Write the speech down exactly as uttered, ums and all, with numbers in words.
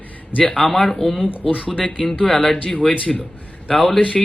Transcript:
যে আমার অমুক ওষুধে কিন্তু অ্যালার্জি হয়েছিল, তাহলে সেই।